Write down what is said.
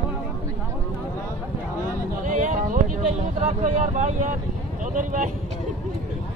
अरे यार, धोती का यूथ रखो यार भाई, यार चौधरी भाई।